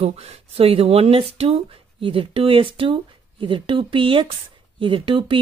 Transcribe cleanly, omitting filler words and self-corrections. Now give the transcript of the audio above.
So இது 1s2, இது 2s2, இது 2px, இது 2p.